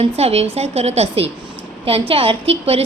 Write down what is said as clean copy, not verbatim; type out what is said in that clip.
व्यवसाय करत असे. त्यांच्या आर्थिक.